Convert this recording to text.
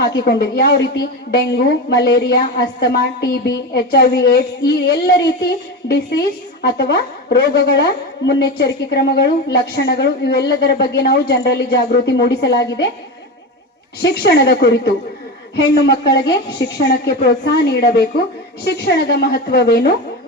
ಹಾಕಿಕೊಂಡಿದೆ. ಯಾವ ರೀತಿ dengue, malaria, asthma, TB, HIV AIDS, ಈ ಎಲ್ಲ ರೀತಿ ಡಿಸೀಸ್ ಅಥವಾ ರೋಗಗಳ ಮುನ್ನೆಚ್ಚರಿಕೆ ಕ್ರಮಗಳು, ಲಕ್ಷಣಗಳು, ಇವೆಲ್ಲದರ ಬಗ್ಗೆ ನಾವು ಜನರಲ್ಲಿ ಜಾಗೃತಿ ಮೂಡಿಸಲಾಗಿದೆ. ಶಿಕ್ಷಣದ ಕುರಿತು ಹೆಣ್ಣು ಮಕ್ಕಳಿಗೆ ಶಿಕ್ಷಣಕ್ಕೆ ಪ್ರೋತ್ಸಾಹ ನೀಡಬೇಕು. ಶಿಕ್ಷಣದ ಮಹತ್ವವೇನು?